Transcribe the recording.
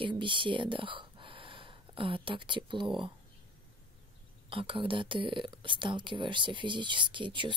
Беседах так тепло. А когда ты сталкиваешься физически, чувствуешь.